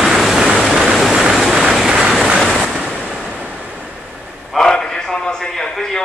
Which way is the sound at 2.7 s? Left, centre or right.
Centre.